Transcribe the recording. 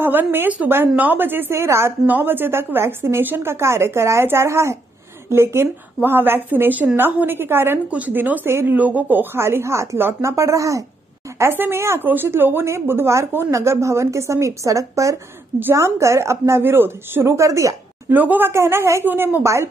भवन में सुबह 9 बजे से रात 9 बजे तक वैक्सीनेशन का कार्य कराया जा रहा है, लेकिन वहां वैक्सीनेशन न होने के कारण कुछ दिनों से लोगों को खाली हाथ लौटना पड़ रहा है। ऐसे में आक्रोशित लोगों ने बुधवार को नगर भवन के समीप सड़क पर जाम कर अपना विरोध शुरू कर दिया। लोगों का कहना है कि उन्हें मोबाइल।